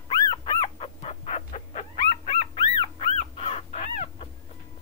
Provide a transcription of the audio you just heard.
(no speech)